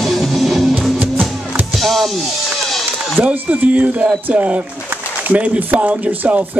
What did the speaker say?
Those of you that maybe found yourself